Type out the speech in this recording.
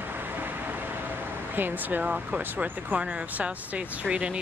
Painesville, of course, we're at the corner of South State Street and